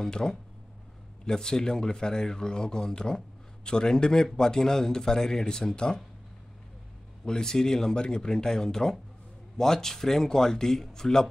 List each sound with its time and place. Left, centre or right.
0.0 s a man's voice: centre
7.2 s a man's voice: centre